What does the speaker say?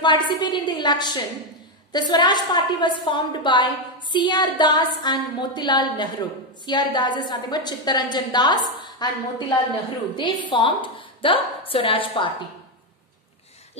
Participate in the election. The Swaraj Party was formed by C.R. Das and Motilal Nehru. C.R. Das is nothing but Chittaranjan Das and Motilal Nehru. They formed the Swaraj Party.